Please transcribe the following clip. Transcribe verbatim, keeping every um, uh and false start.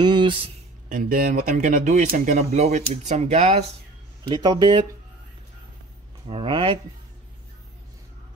Loose. And then what I'm gonna do is I'm gonna blow it with some gas, a little bit. All right.